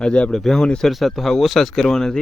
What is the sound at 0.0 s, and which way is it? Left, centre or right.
Speech, centre.